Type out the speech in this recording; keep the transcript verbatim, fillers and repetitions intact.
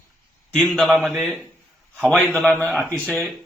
तीन दलामध्ये हवाई दलानं अतिशय.